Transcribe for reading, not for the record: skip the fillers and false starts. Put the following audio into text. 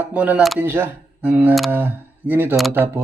Muna natin siya ng ganito, tapos.